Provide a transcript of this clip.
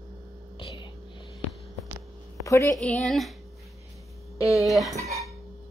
Okay. Put it in a